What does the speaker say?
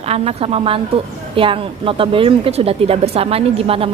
Anak sama mantu yang notabene mungkin sudah tidak bersama nih, gimana?